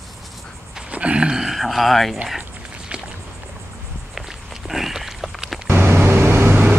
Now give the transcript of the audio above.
Oh yeah.